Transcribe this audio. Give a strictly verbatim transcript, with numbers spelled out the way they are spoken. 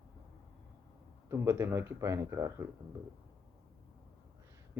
துன்பத்தை நோக்கி பயணிக்கிறார்கள் என்பது.